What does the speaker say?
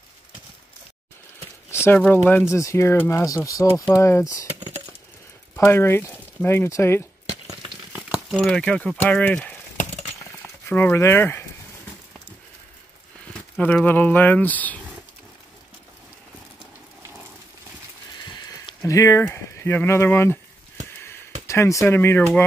Several lenses here of massive sulfides, pyrite, magnetite, a little bit of chalcopyrite from over there. Another little lens. And here you have another one, 10 centimeter